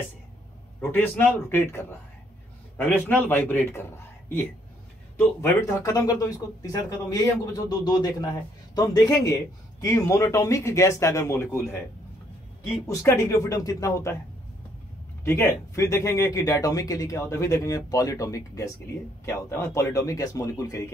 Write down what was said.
ऐसे rotational rotate कर रहा है, वाइब्रेशनल वाइब्रेट कर रहा है, ये तो वाइब्रेट खत्म कर दो इसको, तीसरा खत्म। यही हमको बच्चों दो दो देखना है। तो हम देखेंगे कि मोनोटॉमिक गैस का अगर मॉलिक्यूल है कि उसका degree of freedom कितना होता है, ठीक है। फिर देखेंगे कि डायटोमिक के लिए क्या होता है, फिर देखेंगे पॉलीटॉमिक गैस के लिए क्या होता है, polyatomic gas molecule के लिए।